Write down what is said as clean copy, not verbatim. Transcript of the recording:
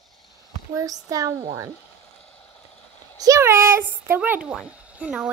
Where's that one? Here is the red one. You know.